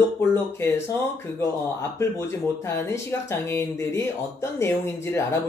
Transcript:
볼록볼록해서 그거 앞을 보지 못하는 시각장애인들이 어떤 내용인지를 알아볼.